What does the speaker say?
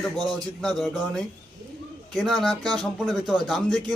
বলা উচিত না, দরকার নেই। কেনা না কেনা সম্পূর্ণ ব্যক্তি দাম দিয়ে।